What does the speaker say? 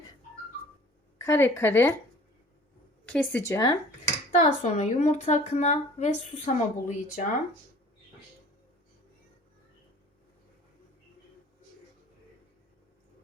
Kare kare keseceğim. Daha sonra yumurta akına ve susama bulayacağım.